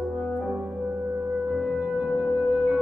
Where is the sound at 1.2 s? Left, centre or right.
Right.